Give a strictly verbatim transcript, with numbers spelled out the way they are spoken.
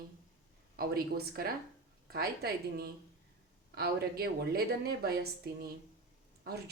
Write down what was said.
ಅವರಿಗೋಸ್ಕರ ಕಾಯ್ತಾ ಇದ್ದೀನಿ, ಅವರಿಗೆ ಒಳ್ಳೆಯದನ್ನೇ ಬಯಸ್ತೀನಿ, ಅವ್ರ.